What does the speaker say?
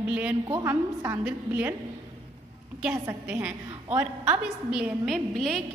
विलयन को हम सांद्रित विलयन कह सकते हैं। और अब इस विलयन में विलेय।